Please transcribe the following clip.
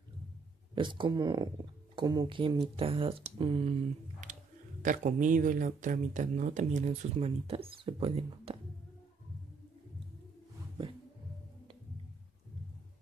Es como que mitad carcomido y la otra mitad no. También en sus manitas se puede notar. Bueno.